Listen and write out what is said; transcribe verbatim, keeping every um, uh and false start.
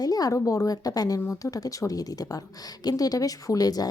চাইলে আরও বড় একটা প্যানের মধ্যে ওটাকে ছড়িয়ে দিতে পারো, কিন্তু এটা বেশ ফুলে যায়।